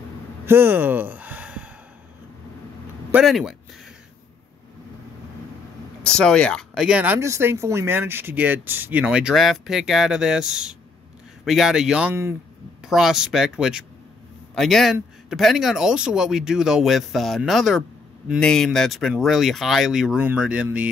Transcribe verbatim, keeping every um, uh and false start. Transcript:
But anyway. So, yeah. Again, I'm just thankful we managed to get, you know, a draft pick out of this. We got a young prospect, which, again, depending on also what we do, though, with uh, another name that's been really highly rumored in the